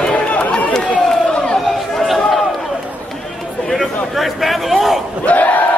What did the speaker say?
Get up for the greatest band in the world!